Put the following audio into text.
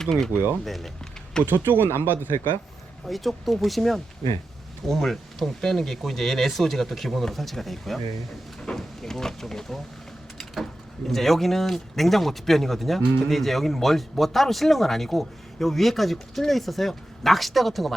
수동이고요. 네네. 뭐 저쪽은 안 봐도 될까요? 이쪽도 보시면 네. 오물통 빼는 게 있고 이제 얘는 SOG가 또 기본으로 설치가 돼 있고요. 네. 그리고 이쪽에도 이제 여기는 냉장고 뒷면이거든요. 근데 이제 여기는 뭐 따로 실는 건 아니고 요 위에까지 꼭 뚫려 있어서요. 낚싯대 같은 거.